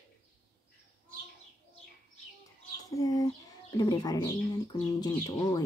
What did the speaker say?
Dovrei fare le riunioni con i miei genitori.